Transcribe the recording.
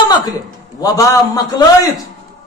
مۄکلہِ، وبا مۄکلٲیِتھ۔